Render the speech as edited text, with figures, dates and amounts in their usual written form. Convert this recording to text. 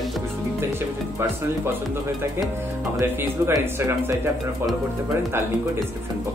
তবে সুদীপ্তা হিসেবে যদি পার্সোনালি পছন্দ হয়ে থাকে, আমাদের ফেসবুক আর ইনস্টাগ্রাম সাইটে আপনারা ফলো করতে পারেন, তার লিঙ্কও ডেসক্রিপশন বক্সে।